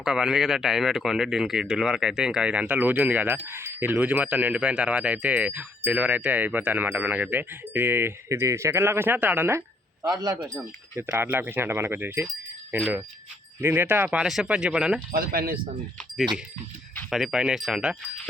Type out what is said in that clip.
ఒక 1 వీక్ అయితే టైం పెట్టుకోండి దీనికి డెలివరీకి అయితే. ఇంకా ఇదంతా లూజ్ ఉంది కదా, ఈ లూజ్ మొత్తం నిండిపోయిన తర్వాత అయితే డెలివరీ అయితే అయిపోతుంది అనమాట మనకైతే. ఇది ఇది సెకండ్ లాక్ వచ్చినా థర్డ్ అన్న? థర్డ్ లాక్ వచ్చినాం. ఇది థర్డ్ లాక్ వచ్చిన మనకు వచ్చేసి. అండ్ దీని అయితే పాలసీ చెప్పండి అన్న. 10 పైన ఇస్తాను. ఇది 10 పైన ఇస్తా అంట.